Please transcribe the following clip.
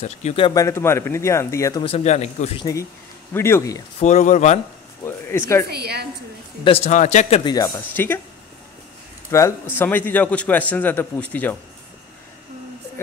क्योंकि अब मैंने तुम्हारे पे नहीं ध्यान दिया, तुम्हें समझाने की कोशिश नहीं की, वीडियो की है। 4/1 इसका डस्ट, हाँ चेक करती जाओ बस, ठीक है। 12 समझती जाओ, कुछ क्वेश्चंस है तो पूछती जाओ।